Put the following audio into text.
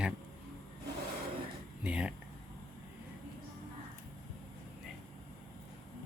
ครับ นี่ฮะ